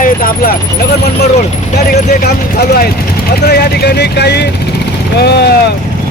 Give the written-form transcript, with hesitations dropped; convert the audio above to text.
आहेत आपला नगर मनमाड रोड, त्या ठिकाणी काम चालू आहे. मात्र या ठिकाणी काही